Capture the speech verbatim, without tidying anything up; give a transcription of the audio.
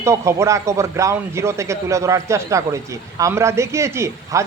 খবরাখবর ground zero থেকে তুলে ধরার চেষ্টা করেছি। আমরা দেখিয়েছি।